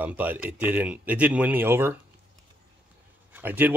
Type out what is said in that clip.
But it didn't win me over. I did.